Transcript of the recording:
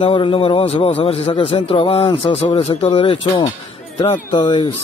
Ahora el número 11, vamos a ver si saca el centro, avanza sobre el sector derecho, trata de